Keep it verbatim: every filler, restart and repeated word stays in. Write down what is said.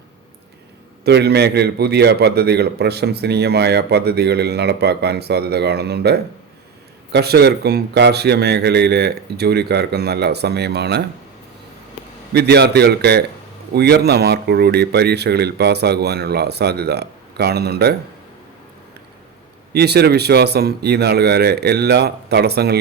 തൊഴിൽ മേഖലയിൽ പുതിയ പദ്ധതികൾ പ്രശംസനീയമായ പദ്ധതികളിൽ നടപ്പാക്കാൻ സാധ്യത കാണുന്നുണ്ട്. കർഷകർക്കും കാർഷിക മേഖലയിലെ ജോലിക്കാർക്കും നല്ല സമയമാണ്. വിദ്യാർത്ഥികൾക്ക് ഉയർന്ന മാർക്കോടുകൂടി പരീക്ഷകളിൽ പാസ്സാകുവാനുള്ള സാധ്യത കാണുന്നുണ്ട്. ഈശ്വരവിശ്വാസം ഈ നാളുകാരെ എല്ലാ തടസ്സങ്ങളിൽ.